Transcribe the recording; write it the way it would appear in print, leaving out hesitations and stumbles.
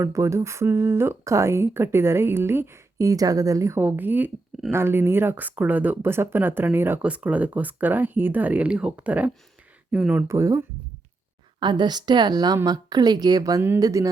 ನೋಡ್ಬೋದು, ಫುಲ್ಲು ಕಾಯಿ ಕಟ್ಟಿದ್ದಾರೆ ಇಲ್ಲಿ. ಈ ಜಾಗದಲ್ಲಿ ಹೋಗಿ ಅಲ್ಲಿ ನೀರು ಹಾಕಿಸ್ಕೊಳ್ಳೋದು, ಬಸಪ್ಪನ ಹತ್ರ ನೀರು ಹಾಕಿಸ್ಕೊಳ್ಳೋದಕ್ಕೋಸ್ಕರ ಈ ದಾರಿಯಲ್ಲಿ ಹೋಗ್ತಾರೆ. ನೀವು ನೋಡ್ಬೋದು. ಅದಷ್ಟೇ ಅಲ್ಲ, ಮಕ್ಕಳಿಗೆ ಒಂದು ದಿನ.